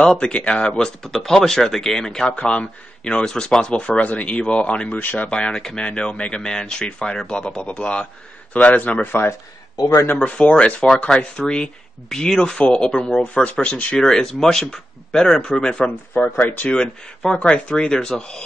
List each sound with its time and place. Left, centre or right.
0.0 s speech: left
2.2 s speech: left
4.9 s speech: left
5.3 s speech: centre
8.5 s speech: left
9.0 s speech: left
10.2 s speech: left
12.1 s speech: centre
13.3 s speech: left
13.9 s speech: centre
16.3 s speech: left
16.7 s speech: centre